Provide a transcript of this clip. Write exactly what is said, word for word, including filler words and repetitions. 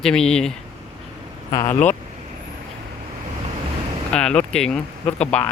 จะมี อ่ารถ อ่ารถเก๋งรถกระบะ